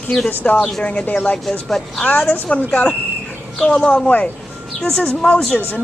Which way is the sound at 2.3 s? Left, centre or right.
Left.